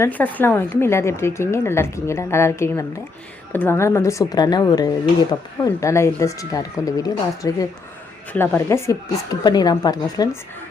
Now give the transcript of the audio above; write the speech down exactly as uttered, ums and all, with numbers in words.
Friends, அஸ்ஸலாமு அலைக்கும். எல்லோரும் எப்படி இருக்கீங்க? நல்லா இருக்கீங்களா? நல்லா இருக்கீங்க நம்புறேன். பொதுவாக நம்ம வந்து சூப்பரான ஒரு வீடியோ பார்ப்போம். நல்லா இன்ட்ரெஸ்டிங்காக இருக்கும் இந்த வீடியோ. லாஸ்ட் வரைக்கும் ஃபுல்லாக பாருங்கள், ஸ்கிப் ஸ்கிப் பண்ணிடாம பாருங்கள் ஃப்ரெண்ட்ஸ்.